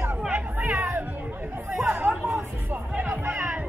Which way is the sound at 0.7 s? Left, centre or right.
Right.